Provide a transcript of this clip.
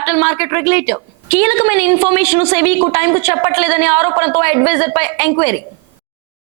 Capital market regulator. కీలకమైన information సెబీకు టైంకు చెప్పట్లేదనే ఆరోపణతో advisor పై enquiry.